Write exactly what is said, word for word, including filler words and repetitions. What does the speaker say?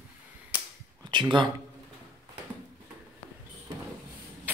Chinga.